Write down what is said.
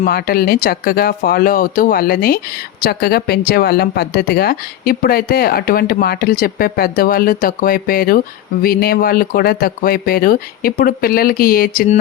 మాటల్ని చక్కగా ఫాలో అవుతూ వాళ్ళని చక్కగా పెంచేవాళ్ళం పద్ధతిగా. ఇప్పుడైతే అటువంటి మాటలు చెప్పే పెద్దవాళ్ళు తక్కువైపోయారు, వినేవాళ్ళు కూడా తక్కువైపోయారు. ఇప్పుడు పిల్లలకి ఏ చిన్న